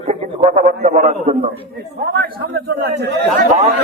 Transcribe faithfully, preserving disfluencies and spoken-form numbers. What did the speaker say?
কিছু কথাবার্তা বলার জন্য।